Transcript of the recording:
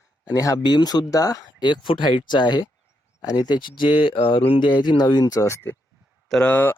आणि हा बीमसुद्धा 1 फूट हाईटचा आहे आणि त्याची जे रुंदी आहे ती 9 इंच असते. तर.